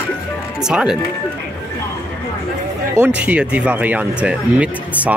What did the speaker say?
Zahlen. Und hier die Variante mit Zahlen.